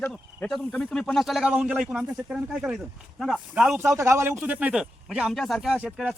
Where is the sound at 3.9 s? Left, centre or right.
Right.